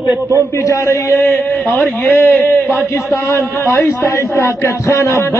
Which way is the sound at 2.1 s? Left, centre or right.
Left.